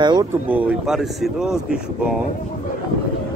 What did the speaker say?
É outro boi parecido, os bichos bons.